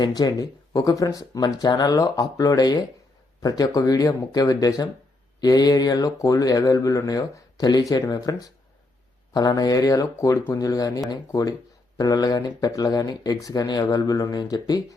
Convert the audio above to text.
Send చేయండి. Okay friends, మన ఛానల్లో అప్లోడ్ అయ్యే ప్రతి ఒక్క వీడియో ముఖ్య ఉద్దేశం ఏ ఏరియాలో కోళ్ళు అవైలబుల్ ఉన్నాయో తెలియచేయడమే ఫ్రెండ్స్. ఫలానా ఏరియాలో కోడి పుంజులు కానీ, కోడి పిల్లలు కానీ, పెట్టలు కానీ, ఎగ్స్ కానీ అవైలబుల్ ఉన్నాయని చెప్పి.